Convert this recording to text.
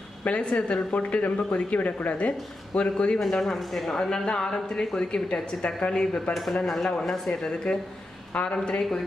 மிளகு சீரகத்தூள் போட்டுட்டு ரொம்ப கொதிக்க விடக்கூடாது. ஒரு கொதி வந்தோடனே அமுத்திடணும். அதனால தான் ஆரம்பத்திலே கொதிக்க விட்டாச்சு. தக்காளி பருப்பெல்லாம் நல்லா ஒன்றா சேர்றதுக்கு ஆரம்பத்திலே.